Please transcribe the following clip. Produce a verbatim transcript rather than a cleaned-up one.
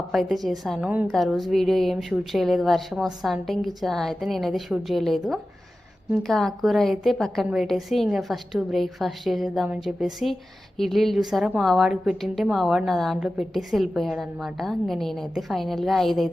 పప్పు అయితే చేశాను. ఇంకా ఆ రోజు వీడియో ఏం షూట్ చేయలేదు, వర్షం వస్తా అంటే ఇంక అయితే నేనైతే షూట్ చేయలేదు. ఇంకా ఆకుకూర అయితే పక్కన పెట్టేసి ఇంకా ఫస్ట్ బ్రేక్ఫాస్ట్ చేసేద్దామని చెప్పేసి ఇడ్లీలు చూసారా, మా వాడికి పెట్టింటే మా వాడు నా దాంట్లో పెట్టేసి వెళ్ళిపోయాడు అనమాట. ఇంకా నేనైతే ఫైనల్గా ఐదు.